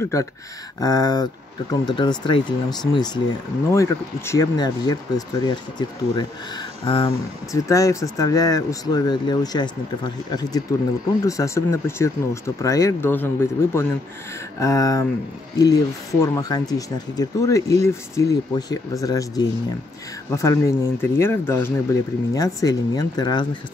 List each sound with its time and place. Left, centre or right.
0.0 s speech: centre